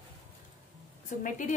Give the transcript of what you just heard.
So material.